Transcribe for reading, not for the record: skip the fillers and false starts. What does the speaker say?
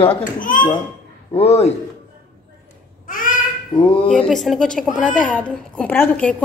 É tudo igual. Oi. Oi. E eu pensando que eu tinha comprado errado. Comprado o quê?